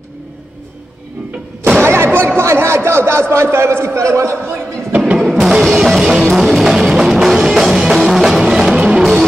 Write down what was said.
I got porcupine, hot dog, that was fine, fat whiskey, fat one.